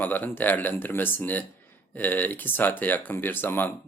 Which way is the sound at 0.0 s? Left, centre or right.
Left.